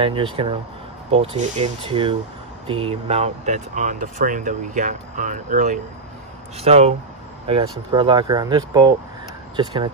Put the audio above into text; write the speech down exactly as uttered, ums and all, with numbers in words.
And you're just gonna bolt it into the mount that's on the frame that we got on earlier. So I got some thread locker on this bolt. Just gonna